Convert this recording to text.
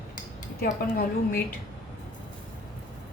इथे आपण घालू मीठ.